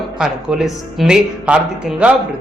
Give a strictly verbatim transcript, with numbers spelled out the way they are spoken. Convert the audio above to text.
అనుకూలిస్తుంది. ఆర్థికంగా.